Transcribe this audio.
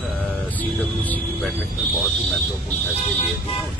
CWC की बैठक में बहुत ही महत्वपूर्ण फैसले लिए गए।